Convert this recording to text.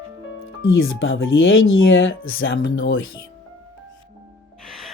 Избавление за многи.